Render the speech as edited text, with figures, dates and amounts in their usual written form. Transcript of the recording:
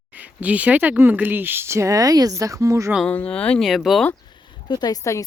Dzisiaj tak mgliście, jest zachmurzone niebo. Tutaj Stanisław.